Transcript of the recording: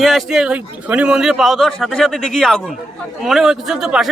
নিয়ে আসতে ওই শনি মন্দিরে পাওয়া দেওয়ার সাথে সাথে দেখি আগুন, মনে হচ্ছে তো পাশে।